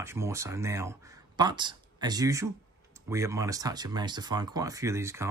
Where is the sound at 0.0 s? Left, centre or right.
Centre.